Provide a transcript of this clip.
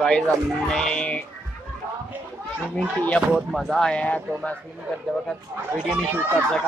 Guys हमने swimming की है, बहुत मज़ा आया है। तो मैं स्विमिंग करते वक्त वीडियो नहीं शूट कर सका।